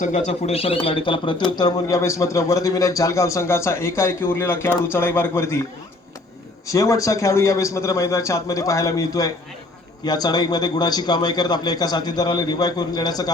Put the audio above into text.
संघाचा पुढे सरकला आणि त्याला प्रत्युत्तर म्हणून यावेळेस मात्र वरदविनायक जालगाव संघाचा एकाएकी उरलेला खेळाडू चढाई मार्गवरती. शेवटचा खेळाडू यावेळेस मात्र मैदानाच्या आतमध्ये पाहायला मिळतोय. या चढाईमध्ये गुणाची कमाई करत आपल्या एका साथीदाराला रिवाय करून देण्याचं काम.